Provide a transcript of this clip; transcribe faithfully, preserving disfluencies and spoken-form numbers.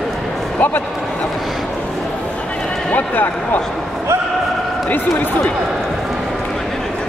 Папа. Вот так, вот. Рисуй, рисуй.